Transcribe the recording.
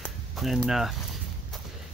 And